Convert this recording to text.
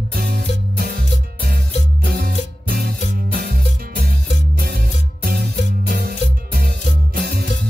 (no speech)